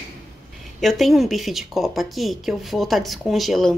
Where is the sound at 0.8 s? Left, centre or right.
Centre.